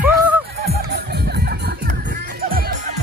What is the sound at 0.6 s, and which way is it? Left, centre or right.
Music, right.